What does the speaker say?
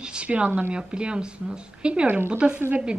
Hiçbir anlamı yok, biliyor musunuz? Bilmiyorum, bu da size bir